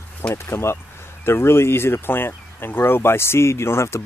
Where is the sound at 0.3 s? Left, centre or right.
Left.